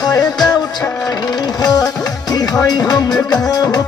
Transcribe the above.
फायदा उठाई हो कि हई हम गाँव।